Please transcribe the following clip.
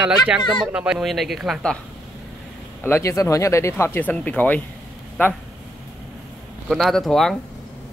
ឥឡូវចាំងទៅមុខដើម្បីមានអីគេខ្លះតោះឥឡូវជាសិនរុញ Daddy ថតជាសិនពីក្រោយតោះកូនដើរទៅត្រង់។